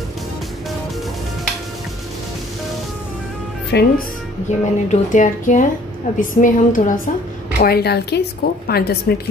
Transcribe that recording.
Friends, ये मैंने dough तैयार किया है। अब इसमें हम थोड़ा सा ऑयल डाल के इसको 5-10 मिनट के